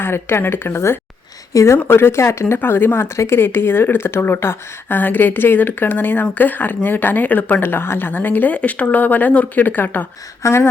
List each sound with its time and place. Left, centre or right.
0.0 s a woman's voice: left
1.5 s speech: left
1.8 s speech: left
2.6 s a woman's voice: left
10.4 s a sound: left